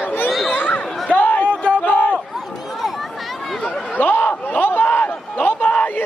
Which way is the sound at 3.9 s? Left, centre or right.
Left.